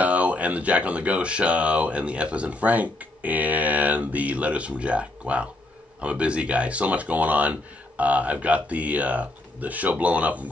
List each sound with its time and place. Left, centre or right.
0.0 s speech: right